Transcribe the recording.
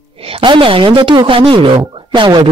而两人的对话内容让我。